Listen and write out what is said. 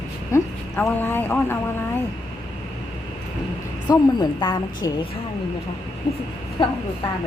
หึเอาอะไร อ้อนเอาอะไร ส้มมันเหมือนตามันเขข้างนึงนะคะ ลองดูตาเหมือน